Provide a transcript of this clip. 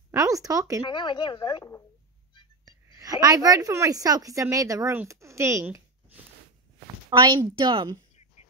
I was talking. I know I didn't vote you. I voted for myself because I made the wrong thing. I'm dumb.